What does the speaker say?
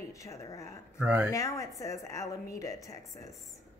Each other at. Right. Now it says Alameda, Texas.